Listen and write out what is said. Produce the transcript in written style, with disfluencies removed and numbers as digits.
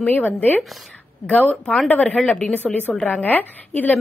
வந்து பாண்டவர்கள் அப்படின்னு சொல்லி சொல்றாங்க. இதுல.